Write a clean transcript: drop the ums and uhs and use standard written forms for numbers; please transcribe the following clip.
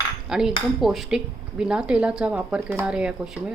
आणि एकदम पौष्टिक, विना तेलाचा वापर करणारे या कोशिंबीर.